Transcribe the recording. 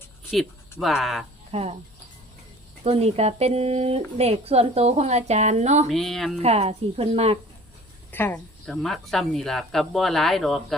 คิดว่า ค่ะ ตัวนี้ก็เป็นเลขส่วนตัวของอาจารย์เนาะ แม่น ค่ะ ที่เพิ่นมัก ค่ะ ก็มักซ้ำนี่ล่ะ ก็บ่หลายดอก